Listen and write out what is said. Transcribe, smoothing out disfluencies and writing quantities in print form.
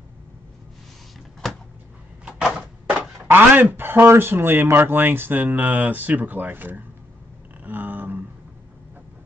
I'm personally a Mark Langston super collector.